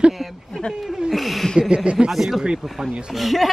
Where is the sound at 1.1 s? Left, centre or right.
Centre.